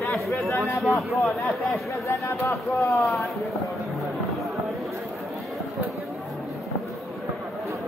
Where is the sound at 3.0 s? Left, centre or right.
Centre.